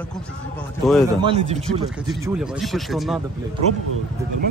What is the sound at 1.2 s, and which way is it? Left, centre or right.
Speech, centre.